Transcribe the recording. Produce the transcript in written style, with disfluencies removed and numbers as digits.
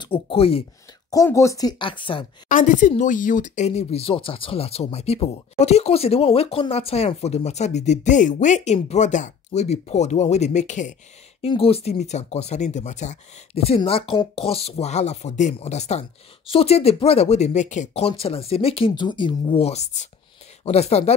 Okoye come go still ask am, and the thing no yield any result at all at all, my people. But he come say the one wey come now tire am for the matter be the day wey im brother wey be Paul, the one wey dey make hair, him go still meet am concerning the matter. The thing now come cause wahala for them, understand? So take the brother wey dey make hair come tell am say make him do him worst. Understand? That.